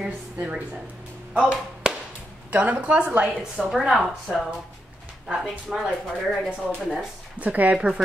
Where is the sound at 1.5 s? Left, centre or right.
Centre.